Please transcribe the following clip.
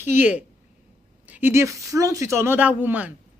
Care. E dey flaunt with another woman.